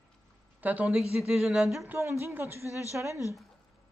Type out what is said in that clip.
T'attendais qu'ils étaient jeunes adultes, toi, Ondine, quand tu faisais le challenge?